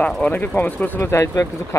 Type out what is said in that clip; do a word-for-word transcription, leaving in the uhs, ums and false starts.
অনেকে কমেন্টস করেছিল জাহিদ ভাই কিছু।